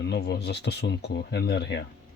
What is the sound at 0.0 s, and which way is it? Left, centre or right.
Speech, left.